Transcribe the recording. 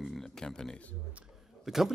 Companies. The company.